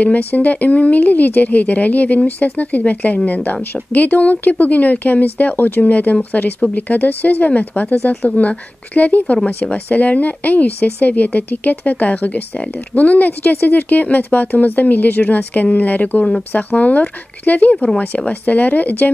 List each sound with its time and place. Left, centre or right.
0.0 s speech: left